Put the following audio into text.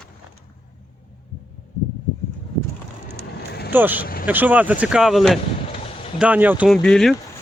Тож, якщо вас зацікавили дані автомобілі,